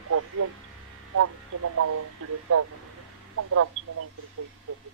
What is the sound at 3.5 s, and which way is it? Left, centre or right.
Speech, right.